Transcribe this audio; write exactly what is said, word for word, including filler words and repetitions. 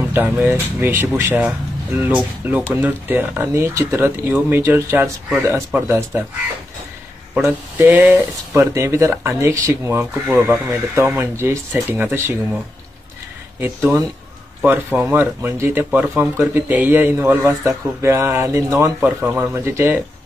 म्हणटा आमी वेशभुशा, लोक लोकनृत्य आनी चित्ररथ ह्यो मेजर चार स्पर्धा स्पर्धा आसता. पूण ते स्पर्धे भितर आनी एक शिगमो आमकां पळोवपाक मेळटा, तो म्हणजे सेटिंगाचो शिगमो. हेतून परफॉर्मर म्हणजे ते परफॉर्म करपी तेय इनवॉल्व आसता खूब वेळा आनी नॉन परफॉर्मर म्हणजे जे.